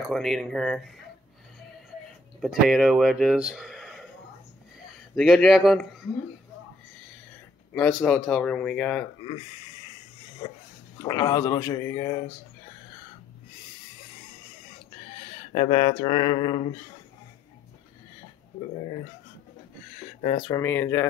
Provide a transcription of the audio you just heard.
Jacqueline eating her potato wedges. Is it good, Jacqueline? Mm-hmm. That's the hotel room we got. I'll show you guys. That bathroom. There. That's where me and Jack.